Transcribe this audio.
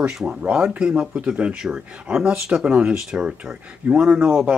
First one. Rod came up with the Venturi. I'm not stepping on his territory. You want to know about